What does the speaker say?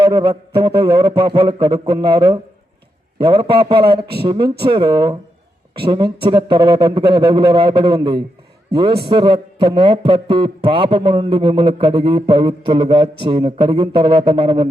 రక్తముతో ఎవరి పాపాలు కడుక్కున్నారో, ఎవరి పాపాలు ఆయన క్షమించారో, క్షమించిన తర్వాత, అందుకని బైబిల్లో రాయబడి ఉంది, యేసు రక్తము ప్రతి పాపము నుండి మిమ్మల్ని కడిగి పవిత్రులుగా చేయును. కడిగిన తర్వాత మనము.